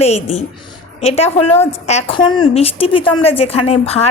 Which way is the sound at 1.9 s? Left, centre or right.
Left.